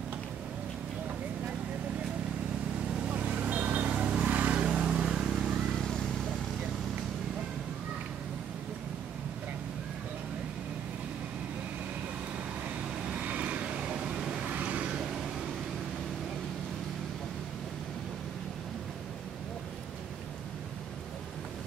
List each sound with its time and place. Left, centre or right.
3.1 s vehicle: right
4.3 s vehicle: right
4.6 s vehicle: centre
5.1 s vehicle: centre
13.1 s vehicle: right; by 14.4 s centre
14.5 s vehicle: right